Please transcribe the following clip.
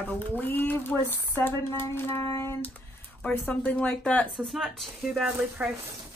I believe was $7.99 or something like that. So it's not too badly priced.